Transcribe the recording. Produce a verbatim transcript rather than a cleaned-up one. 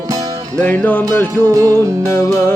Leyla Mecnun.